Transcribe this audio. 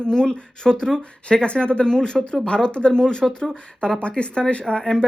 মূল শত্রু, শেখ হাসিনা তাদের মূল শত্রু, ভারত তাদের মূল শত্রু। তারা পাকিস্তানের